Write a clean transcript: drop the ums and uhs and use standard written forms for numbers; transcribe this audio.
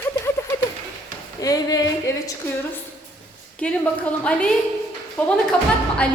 Hadi hadi hadi. Evet, eve çıkıyoruz. Gelin bakalım Ali. Babanı kapatma Ali.